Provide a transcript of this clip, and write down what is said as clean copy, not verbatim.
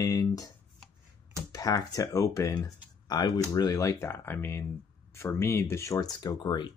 Pack to open, I would really like that. I mean, for me, the shorts go great.